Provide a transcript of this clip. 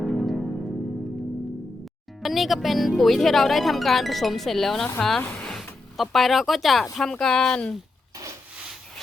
อันนี้ก็เป็นปุ๋ยที่เราได้ทำการผสมเสร็จแล้วนะคะ ต่อไปเราก็จะทำการ